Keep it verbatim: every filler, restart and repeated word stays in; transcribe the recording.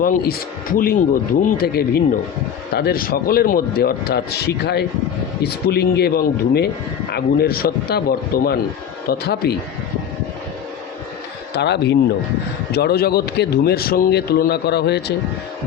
এবং স্ফুলিঙ্গ ধূম থেকে ভিন্ন। তাদের সকলের মধ্যে, অর্থাৎ শিখায়, স্ফুলিঙ্গে এবং ধূমে আগুনের সত্তা বর্তমান, তথাপি তারা ভিন্ন। জড়জগৎকে ধূমের সঙ্গে তুলনা করা হয়েছে।